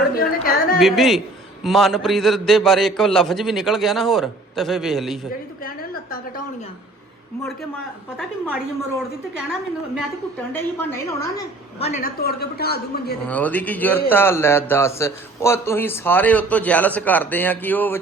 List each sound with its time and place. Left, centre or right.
0.2 s yodeling: left
0.8 s a man's voice: centre
5.6 s a sound: left
10.5 s a man's voice: centre
11.9 s a woman's voice: left
13.2 s a man's voice: centre